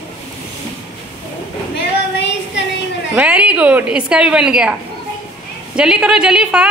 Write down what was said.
Very good, इसका भी बन गया। जल्दी करो, जल्दी फास्ट।